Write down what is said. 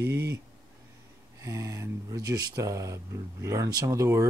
And we'll just learn some of the words.